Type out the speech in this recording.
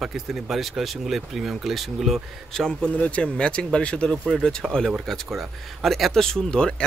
পাকিস্তানি বারিশ কালেকশনগুলো, এই প্রিমিয়াম কালেকশনগুলো সম্পূর্ণ রয়েছে ম্যাচিং বারিশ সুতার উপরে রয়েছে অল ওভার কাজ করা। আর এত সুন্দর।